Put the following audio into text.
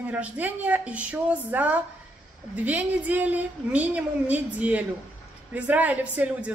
Рождения еще за 2 недели, минимум неделю. В Израиле все люди